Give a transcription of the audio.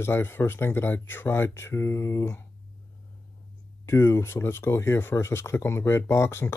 First thing that I try to do. So let's go here first. Let's click on the red box and